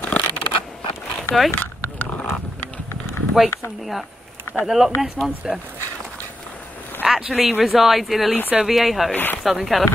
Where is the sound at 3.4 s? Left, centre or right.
Centre.